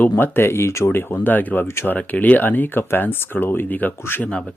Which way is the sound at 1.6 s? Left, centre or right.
Left.